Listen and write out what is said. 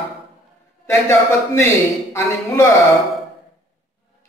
त्यांच्या पत्नी आणि मुलं.